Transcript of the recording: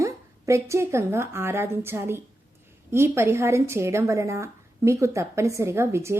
ప్రత్యేకంగా ఆరాధించాలి. ఈ పరిహారం చేయడం వలన మీకు తప్పనిసరిగా విజయం.